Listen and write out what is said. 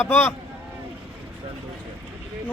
Abo.